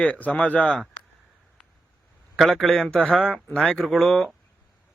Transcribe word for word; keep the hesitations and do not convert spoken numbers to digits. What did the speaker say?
ಸಮಾಜ ಕಳಕಳಿಯಂತಹ ನಾಯಕರುಗಳು.